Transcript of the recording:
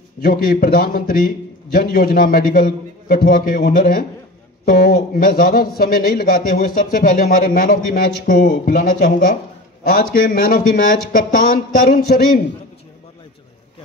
जो कि प्रधानमंत्री जन योजना मेडिकल कठुआ के ओनर हैं। तो मैं ज़्यादा समय नहीं लगाते हुए सबसे पहले हमारे man of the match को बुलाना चाहूँगा। आज के man of the match कप्तान तरुण सरीन।